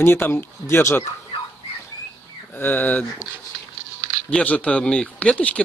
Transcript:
Они там держат там их в клеточке.